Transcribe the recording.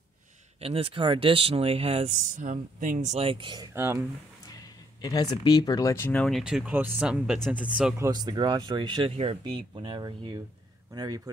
And this car additionally has things like, it has a beeper to let you know when you're too close to something, but since it's so close to the garage door, you should hear a beep whenever you put